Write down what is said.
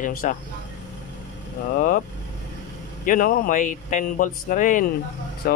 Yung isa. Up. Yun oh, may 10 volts na rin. So